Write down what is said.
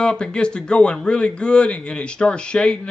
Up and gets to going really good, and it starts shading.